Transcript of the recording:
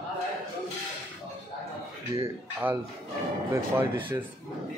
ये all breakfast dishes.